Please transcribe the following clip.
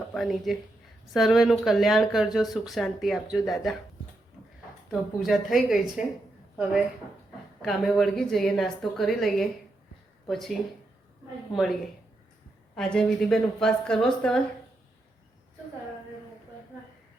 બાપાની જય. સર્વેનું કલ્યાણ કરજો, સુખ શાંતિ આપજો દાદા. તો પૂજા થઈ ગઈ છે, હવે કામે વળગી જઈએ, નાસ્તો કરી લઈએ, પછી મળીએ. આજે વિધિબેન ઉપવાસ કરવો છે તમે? શું કરવાનું ઉપવાસમાં?